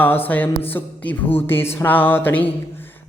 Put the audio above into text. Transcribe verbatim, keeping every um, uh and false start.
স্বয়ং শক্তিভূতে সনাতনে।